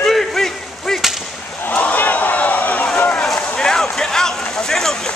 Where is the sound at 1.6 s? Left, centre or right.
Left.